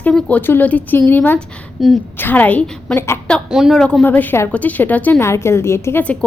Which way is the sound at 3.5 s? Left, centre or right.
Centre.